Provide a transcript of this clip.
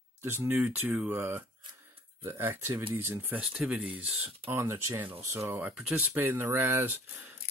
Just new to the activities and festivities on the channel. So I participated in the Raz.